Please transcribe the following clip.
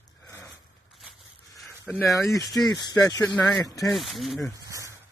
Now you see Session 19.